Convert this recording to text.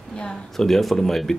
Yeah. So the other photo might be